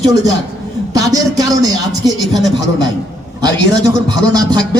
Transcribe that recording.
চলে যাক, তাদের কারণে আজকে এখানে ভালো নাই। আর এরা যখন ভালো না থাকবে।